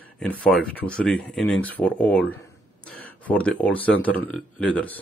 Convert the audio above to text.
In 5 to 3 innings for the All Center leaders.